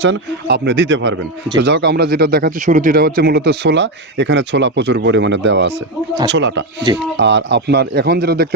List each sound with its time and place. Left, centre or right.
0.0 s a man's voice: right